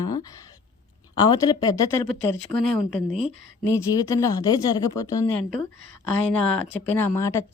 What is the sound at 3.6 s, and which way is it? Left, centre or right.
A woman's voice, centre.